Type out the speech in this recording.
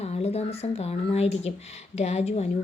ആളുതാമസം കാണുമായിരിക്കും. രാജു.